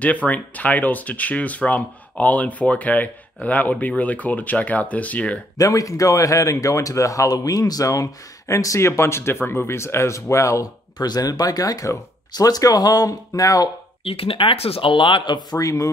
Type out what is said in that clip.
Different titles to choose from, all in 4K. That would be really cool to check out this year. Then we can go ahead and go into the Halloween zone and see a bunch of different movies as well, presented by Geico. So let's go home. Now, you can access a lot of free movies.